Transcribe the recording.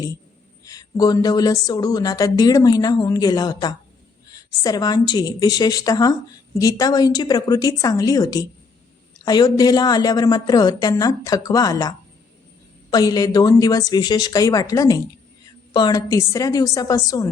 गोंदवलं सोडून आता 1.5 महिना होऊन गेला होता. सर्वांची, विशेषतः गीताबाईंची प्रकृती चांगली होती. अयोध्येला आल्यावर मात्र त्यांना थकवा आला. पहिले 2 दिवस विशेष काही वाटलं नाही, पण तिसऱ्या दिवसापासून.